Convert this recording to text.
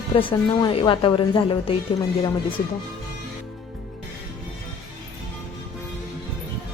प्रसन्न वातावरण झालं होतं इथे मंदिरामध्ये सुद्धा.